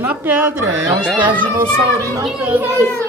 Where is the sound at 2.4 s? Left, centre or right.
Right.